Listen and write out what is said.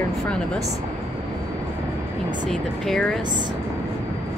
In front of us, you can see the Paris.